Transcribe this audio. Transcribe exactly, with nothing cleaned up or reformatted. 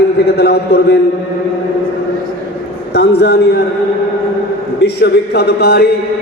থেকে তেলাওয়াত করবেন তানজানিয়ার বিশ্ববিখ্যাত কারি।